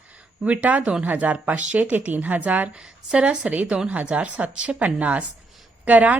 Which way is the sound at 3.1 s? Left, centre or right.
Right.